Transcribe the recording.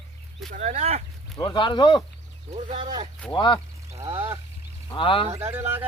શું કરે લે? જોર સારું છું. જોર સારા. વાહ. હા. હા. દાડે લાગે.